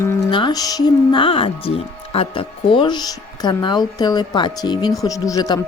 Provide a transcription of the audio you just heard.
Наші Наді, а також канал Телепатії. Він хоч дуже там